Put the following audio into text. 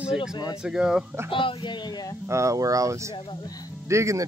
6 months ago. Oh, yeah. Where I was digging the